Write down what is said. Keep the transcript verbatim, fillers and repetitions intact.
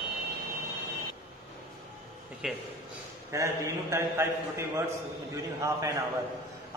देखिए, कह रहा है Veenu type five forty words during half an hour.